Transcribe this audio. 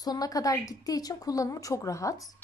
Sonuna kadar gittiği için kullanımı çok rahat.